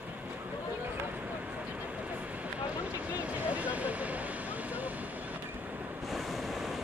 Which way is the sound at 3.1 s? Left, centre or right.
Right.